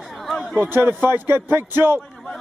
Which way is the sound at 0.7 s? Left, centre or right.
Right.